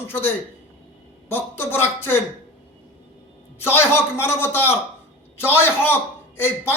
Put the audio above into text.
সংসদে বক্তব্য রাখছেন। জয় হোক মানবতার, জয় হোক এই।